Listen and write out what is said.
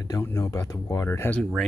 I don't know about the water. It hasn't rained.